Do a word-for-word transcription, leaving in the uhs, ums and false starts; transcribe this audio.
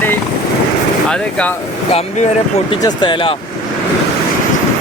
അത് ക- കമ്പി വരെ പൊട്ടിച്ച സ്ഥലാ.